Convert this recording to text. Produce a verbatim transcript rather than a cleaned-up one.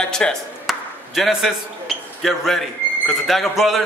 Chest. Genesis, get ready, because the Dagger Brothers.